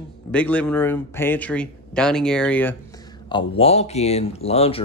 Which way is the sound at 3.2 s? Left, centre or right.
Centre.